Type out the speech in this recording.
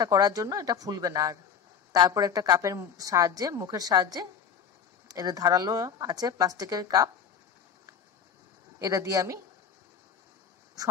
করার জন্য এটা ফুলবে না আর। তারপর একটা কাপের সাহায্যে, মুখের সাহায্যে, এটা ধারালো আছে প্লাস্টিকের কাপ, এটা দিয়ে আমি।